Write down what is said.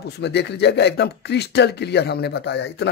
उसमें देख लीजिएगा, एकदम क्रिस्टल क्लियर हमने बताया, इतना।